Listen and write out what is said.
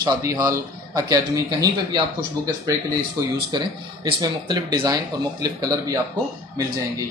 शादी hall, academy, कहीं पे भी आप खुशबू के स्प्रे के लिए इसको यूज़ करें। इसमें मुख्तलिफ डिज़ाइन और मुख्तलिफ कलर भी आपको मिल जाएंगे।